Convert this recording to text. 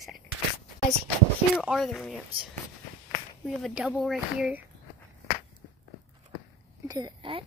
Guys, here are the ramps. We have a double right here. Into that.